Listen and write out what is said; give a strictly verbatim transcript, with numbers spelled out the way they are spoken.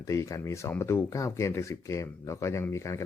ตีกันมี สอง ประตู เก้า เกมจาก สิบ เกม แล้วก็ยังมีการ